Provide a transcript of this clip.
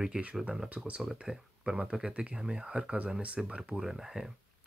केश्वर दान में आप सबका स्वागत है। परमात्मा कहते हैं कि हमें हर खजाने से भरपूर रहना है।